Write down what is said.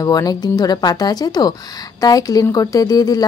অনেক দিন ধরে পাতা আছে তো, তাই ক্লিন করতে দিয়ে দিলাম।